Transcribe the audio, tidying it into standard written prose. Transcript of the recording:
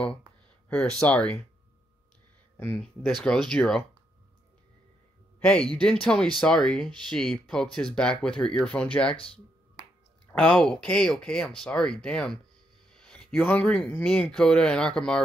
her sorry. And this girl is Jiro. Hey, you didn't tell me sorry. She poked his back with her earphone jacks. Oh, okay, I'm sorry, damn. You hungry? Me and Koda and Akamaru